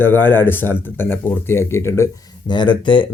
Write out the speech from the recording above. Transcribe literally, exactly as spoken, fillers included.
യുദ്ധകാലാടിസ്ഥാനത്തിൽ തന്നെ പൂർത്തിയാക്കിയിട്ടുണ്ട്. നേരത്തെ.